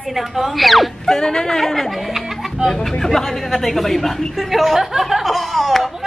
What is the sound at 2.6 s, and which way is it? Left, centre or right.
Speech, centre.